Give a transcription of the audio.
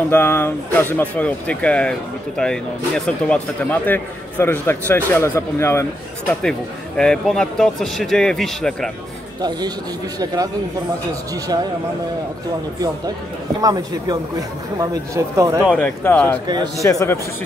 Każdy ma swoją optykę i tutaj no, nie są to łatwe tematy. Sorry, że tak trzęsie, ale zapomniałem statywu. Ponadto coś się dzieje w Wiśle Kraków. Tak, dzieje się coś w Wiśle Kraków, informacja jest dzisiaj, a mamy aktualnie piątek. Nie mamy dzisiaj piątku, mamy dzisiaj wtorek. Wtorek, tak. Dzisiaj sobie przyszliśmy.